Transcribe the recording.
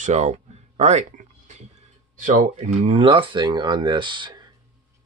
So, all right. So nothing on this.